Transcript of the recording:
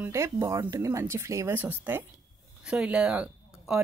ఉంటే బాగుంటుంది, మంచి ఫ్లేవర్స్ వస్తాయి. సో ఇలా.